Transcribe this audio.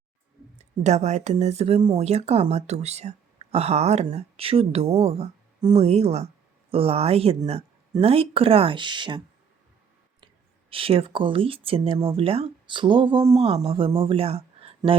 Давайте назвемо, яка матуся. Гарна, чудова, мила, лагідна, найкраща. Ще в колисці немовля слово мама вимовля.